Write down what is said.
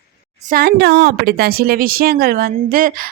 சாண்ட்ராவும் அப்படித்தான். சில விஷயங்கள் வந்து.